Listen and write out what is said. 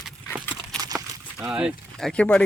একেবারে।